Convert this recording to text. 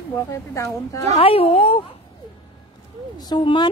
Buwa kaya ti dahon sa. Ay, oo. Suman.